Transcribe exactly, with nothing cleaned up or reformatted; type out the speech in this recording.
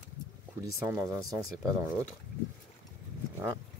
Coulissant dans un sens et pas dans l'autre. Voilà.